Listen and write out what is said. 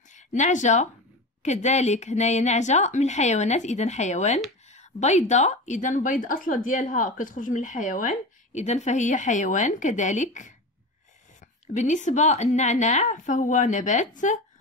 نعجة كذلك هنايا نعجة من الحيوانات، إذا حيوان. بيضة، إذا بيض أصلا ديالها كتخرج من الحيوان، إذا فهي حيوان كذلك. بالنسبة للنعناع فهو نبات.